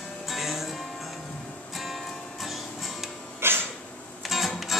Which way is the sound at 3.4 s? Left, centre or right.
Right.